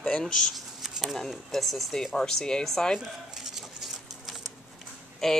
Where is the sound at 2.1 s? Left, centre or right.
Centre.